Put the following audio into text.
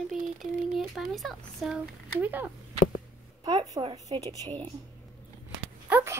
Be doing it by myself, so here we go. Part 4, fidget trading. Okay.